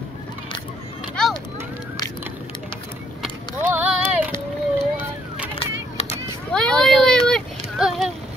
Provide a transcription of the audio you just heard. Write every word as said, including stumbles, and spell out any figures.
No. Wait, wait, wait, wait.